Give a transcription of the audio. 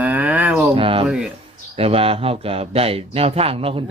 ว่า ครับ แต่ว่าเฮาก็ได้แนวทางเนาะคุณ